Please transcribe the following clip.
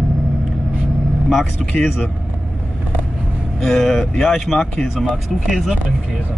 Magst du Käse? Ja, ich mag Käse. Magst du Käse? Ich bin Käse.